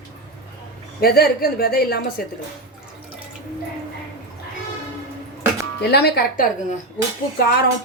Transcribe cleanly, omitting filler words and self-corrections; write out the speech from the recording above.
விதை இருக்குது, அந்த விதை இல்லாமல் சேர்த்துக்கலாம். எல்லாமே கரெக்டாக இருக்குங்க. உப்பு, காரம்,